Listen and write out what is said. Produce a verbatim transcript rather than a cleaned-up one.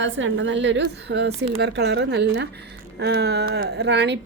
കണ്ടോ, നല്ലൊരു silver colour, നല്ല ആ, റാണി.